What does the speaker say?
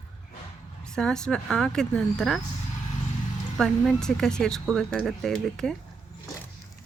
ಸಾಸಿವೆ ಹಾಕಿದ ನಂತರ ಒಣಮೆಣ್ಸಿನ್ಕಾಯಿ ಸೇರಿಸ್ಕೋಬೇಕಾಗತ್ತೆ ಇದಕ್ಕೆ.